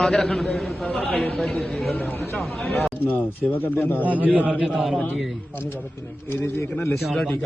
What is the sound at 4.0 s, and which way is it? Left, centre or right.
Speech, right.